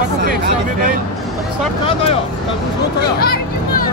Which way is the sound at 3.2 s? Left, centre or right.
Left.